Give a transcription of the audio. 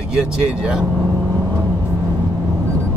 Gear change, yeah.